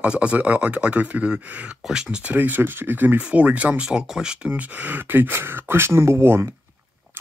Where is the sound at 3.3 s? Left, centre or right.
Right.